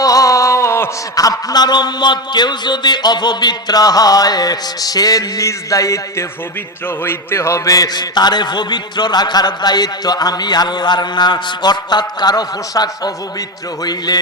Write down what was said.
আপনার উম্মত কেউ যদি অপবিত্র হয়, সে নিজ দায়িত্বে পবিত্র হইতে হবে, তারে পবিত্র রাখার দায়িত্ব আমি আল্লাহর না। অর্থাৎ কারো পোশাক অপবিত্র হইলে।